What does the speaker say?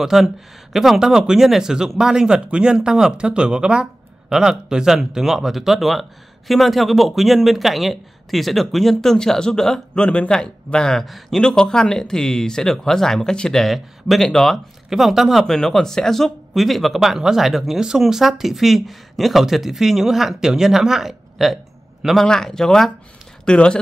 Thân. Cái vòng tam hợp quý nhân này sử dụng 3 linh vật quý nhân tam hợp theo tuổi của các bác, đó là tuổi Dần, tuổi Ngọ và tuổi Tuất, đúng không ạ? Khi mang theo cái bộ quý nhân bên cạnh ấy thì sẽ được quý nhân tương trợ giúp đỡ luôn ở bên cạnh, và những lúc khó khăn ấy thì sẽ được hóa giải một cách triệt để. Bên cạnh đó, cái vòng tam hợp này nó còn sẽ giúp quý vị và các bạn hóa giải được những xung sát thị phi, những khẩu thiệt thị phi, những hạn tiểu nhân hãm hại. Đấy, nó mang lại cho các bác. Từ đó sẽ